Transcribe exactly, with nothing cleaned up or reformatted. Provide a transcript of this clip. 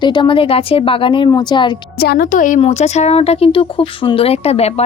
তো এটা আমাদের গাছের বাগানের মোচা আর কি। জানো তো, এই মোচা ছাড়ানোটা কিন্তু খুব সুন্দর একটা ব্যাপার।